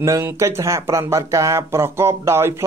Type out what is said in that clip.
និងកិច្ចសហប្រតិបត្តិការប្រកបដោយ